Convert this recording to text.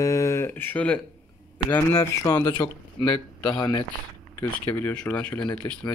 Şöyle RAM'ler şu anda çok net, daha net gözükebiliyor. Şuradan şöyle netleştirmeye.